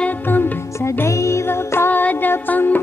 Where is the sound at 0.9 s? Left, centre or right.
Left.